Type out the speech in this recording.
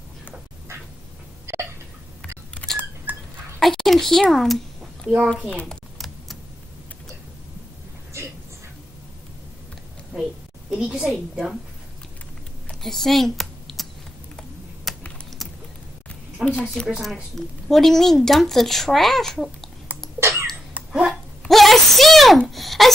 I can hear him. We all can. Wait, did he just say dump? I think. I'm just supersonic speed. What do you mean dump the trash? Huh? Wait, I see him! I